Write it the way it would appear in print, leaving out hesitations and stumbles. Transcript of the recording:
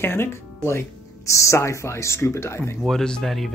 Mechanic, like sci-fi scuba diving. What does that even